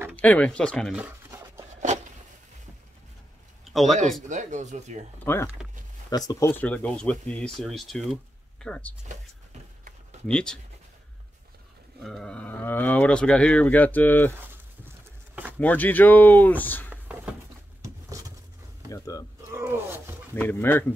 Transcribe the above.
Anyway, so that's kind of neat. Oh, that goes with your... Oh, yeah. That's the poster that goes with the Series 2 cards. Neat. What else we got here? We got more G.Joes. We got the Native American.